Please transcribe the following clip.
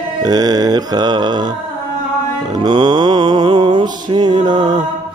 איכה נושינה.